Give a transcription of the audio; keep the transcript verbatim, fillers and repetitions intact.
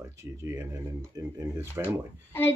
Like Gigi and, and, and, and his family. And I